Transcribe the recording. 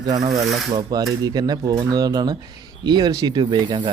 വെള്ളം സ്ലോപ്പ് ആ രീതിക്ക് തന്നെ പോകുന്നതുകൊണ്ടാണ് ഈ ഒരു ഷീറ്റ് ഉപയോഗിക്കാൻ.